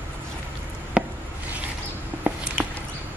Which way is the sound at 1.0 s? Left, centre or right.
Centre.